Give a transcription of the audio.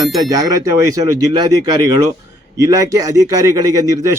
ಜಾಗ್ರತೆ ವಹಿಸಲು ಜಿಲ್ಲಾಧಿಕಾರಿಗಳು ಇಲಾಖೆ ಅಧಿಕಾರಿಗಳಿಗೆ ನಿರ್ದೇಶನ.